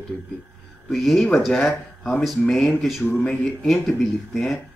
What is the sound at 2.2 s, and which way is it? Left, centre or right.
Speech, centre.